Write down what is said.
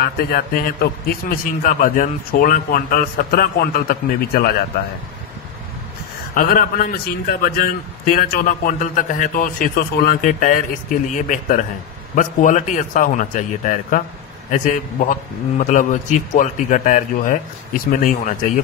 आते जाते हैं तो इस मशीन का वजन 16 क्विंटल 17 क्विंटल तक में भी चला जाता है। अगर अपना मशीन का वजन 13-14 क्विंटल तक है तो 616 के टायर इसके लिए बेहतर हैं। बस क्वालिटी अच्छा होना चाहिए टायर का, ऐसे बहुत मतलब चीप क्वालिटी का टायर जो है इसमें नहीं होना चाहिए।